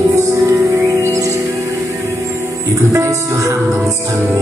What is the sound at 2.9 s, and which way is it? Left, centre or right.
Music, right.